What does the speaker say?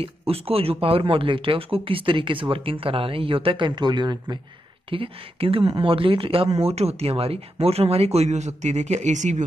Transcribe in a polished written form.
उसको जो power modulator है उसको किस तरीके से वर्किंग कराना है, ये होता है कंट्रोल यूनिट में, ठीक है। क्योंकि मॉड्यूलेटर या मोटर होती है हमारी, मोटर हमारी कोई भी हो सकती है, देखिए एसी भी हो।